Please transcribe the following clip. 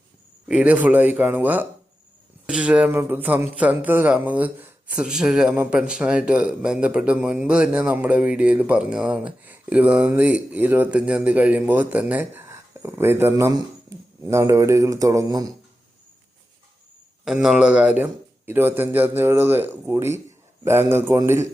Video ഫുള്ളായി കാണുക. സംസ്ഥാനത്ത് ശിശുക്ഷേമ പെൻഷനായിട്ട് ബന്ധപ്പെട്ട് മുൻപ് തന്നെ നമ്മുടെ വീഡിയോയിൽ പറഞ്ഞതാണ്. 20-ാം തീയതി 25-ാം തീയതി കഴിയുമ്പോൾ തന്നെ വിതരണം നടപടികൾ തുടങ്ങും എന്നുള്ള കാര്യം. 25-ാം തീയതിയോട് കൂടി ബാങ്ക് അക്കൗണ്ടിൽ.